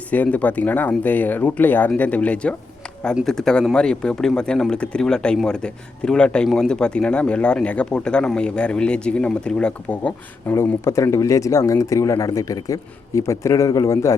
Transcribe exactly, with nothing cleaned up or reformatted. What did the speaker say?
சேர்ந்து பார்த்திங்கன்னா அந்த ரூட்டில் யார் எந்தெந்த வில்லேஜோ அதுக்கு தகுந்த மாதிரி இப்போ எப்படியும் பார்த்தீங்கன்னா நம்மளுக்கு திருவிழா டைம் வருது. திருவிழா டைம் வந்து பார்த்திங்கன்னா எல்லோரும் நகை போட்டு தான் நம்ம வேறு வில்லேஜுக்கு நம்ம திருவிழாவுக்கு போவோம். நம்மளுக்கு முப்பத்தி ரெண்டு வில்லேஜில் அங்கங்கே திருவிழா நடந்துகிட்டு இருக்குது. இப்போ திருடர்கள் வந்து.